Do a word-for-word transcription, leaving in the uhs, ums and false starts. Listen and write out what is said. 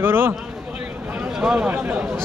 গরু?